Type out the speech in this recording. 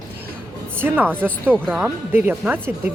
Ціна за 100 грам 19,90.